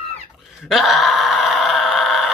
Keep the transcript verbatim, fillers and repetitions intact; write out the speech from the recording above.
Ah!